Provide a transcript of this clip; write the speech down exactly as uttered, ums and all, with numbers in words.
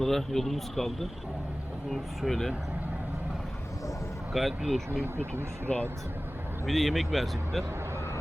Yolumuz kaldı. Otobüs şöyle. Gayet güzel, hoşuma gitti otobüs. Rahat. Bir de yemek verecekler.